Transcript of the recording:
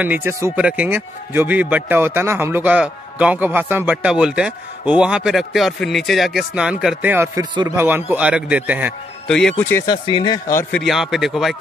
नीचे सूप रखेंगे, जो भी बट्टा होता है ना, हम लोग का गांव का भाषा में बट्टा बोलते हैं, वो वहाँ पे रखते हैं और फिर नीचे जाके स्नान करते हैं और फिर सूर्य भगवान को अर्घ देते हैं। तो ये कुछ ऐसा सीन है। और फिर यहाँ पे देखो भाई।